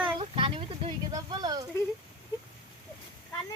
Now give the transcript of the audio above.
কানে ভিতর ঢুকে যাব বলো। কানে।